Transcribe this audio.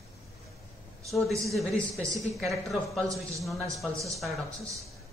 So this is a very specific character of pulse which is known as pulsus paradoxus.